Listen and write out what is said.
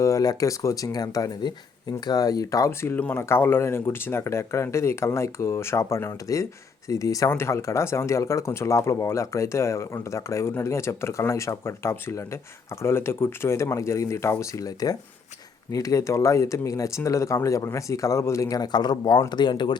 లెక్కేసుకోవచ్చు ఇంకా ఎంత అనేది. ఇంకా ఈ టాప్ సీల్లు మన కావాలోనే నేను కుట్టించింది. అక్కడ ఎక్కడంటే ఇది కల్నాయక్ షాప్ అని ఉంటుంది. ఇది సెవెంత్ హాల్ కాడ, సెవెంత్ హాల్ కాడ కొంచెం లోపల పోవాలి, అక్కడైతే ఉంటుంది. అక్కడ ఎవరిని అడిగినా చెప్తారు కల్నాయక్ షాప్ కాడ టాప్ సీల్ అంటే. అక్కడ వాళ్ళు అయితే కుట్టడం అయితే మనకి జరిగింది. ఈ టాప్ సీల్ అయితే నీట్గా అయితే వల్ల అయితే మీకు నచ్చిందో లేదో కామెంట్లో చెప్పండి ఫ్రెండ్స్. ఈ కలర్ బదులు ఇంకైనా కలర్ బాగుంటుంది అంటే కూడా.